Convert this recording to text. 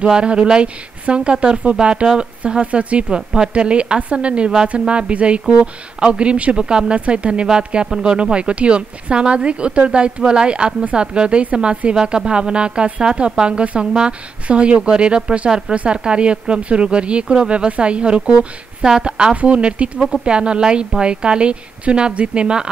उम्मेद्वारहरूलाई संघका तर्फबाट सहसचिव भट्टले आसन्न निर्वाचनमा विजयीको अग्रिम शुभकामना सहित धन्यवाद ज्ञापन गर्नुभएको थियो। सामाजिक उत्तरदायित्वलाई आत्मसात गर्दै समाजसेवाका भावनाका साथ अपाङ्ग संघमा सहयोग गरेर प्रचार प्रसार कार्यक्रम सुरु गरिएको र व्यवसायीहरूको साथ आफू नेतृत्वको प्यानललाई भएकाले चुनाव जित्नेमा।